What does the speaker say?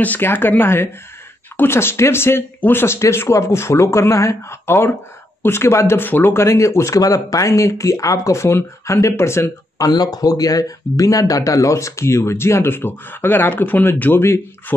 क्या करना है, कुछ स्टेप्स है, उस स्टेप्स को आपको फॉलो करना है और उसके बाद जब फॉलो करेंगे उसके बाद आप पाएंगे कि आपका फ़ोन 100% अनलॉक हो गया है बिना डाटा लॉस किए हुए। जी हाँ दोस्तों, अगर आपके फ़ोन में जो भी